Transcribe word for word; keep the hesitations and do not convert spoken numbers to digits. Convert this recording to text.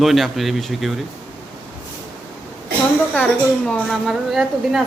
আপনার এই বিষয়ে কেউ? সন্দেহ কার মন আমার এতদিন।